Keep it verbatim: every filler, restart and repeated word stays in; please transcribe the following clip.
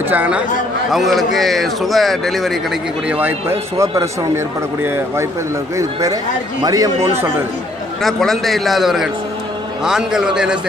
வச்சாங்கன்னா அவங்களுக்கு சுக டெலிவரி கிடைக்கக்கூடிய வாய்ப்பு, சுகப்பிரசவம் ஏற்படக்கூடிய வாய்ப்பு இதில் இருக்குது. இதுக்கு பேர் மரியம் பூன்னு சொல்கிறது. ஆனால் குழந்தை இல்லாதவர்கள் ஆண்கள் வந்து என்ன.